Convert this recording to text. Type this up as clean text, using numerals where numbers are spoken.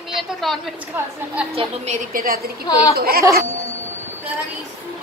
नहीं है तो नॉनवेज कहाँ से आया? चलो मेरी बिरादरी की कोई तो है।